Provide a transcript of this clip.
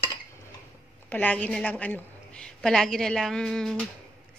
Palagi na lang ano, palagi na lang.